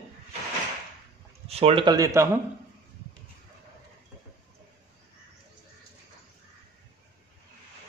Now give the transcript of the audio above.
Sold कर लेता हूँ।